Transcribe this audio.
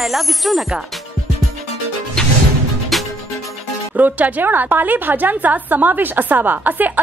विसरू नका. रोजच्या जेवणात पालेभाज्यांचा समावेश असावा असे.